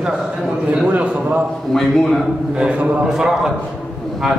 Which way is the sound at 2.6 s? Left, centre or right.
Centre.